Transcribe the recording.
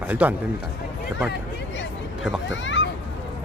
말도 안 됩니다. 이거. 대박이야. 대박 대박.